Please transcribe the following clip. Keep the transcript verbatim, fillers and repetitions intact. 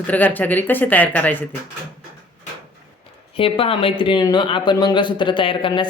घरच्या घरी कसे तयार करायचे ते. हे पहा मैत्रिणींनो, आपण मंगळसूत्र तयार करण्यास.